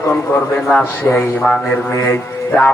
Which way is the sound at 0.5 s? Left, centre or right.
Centre.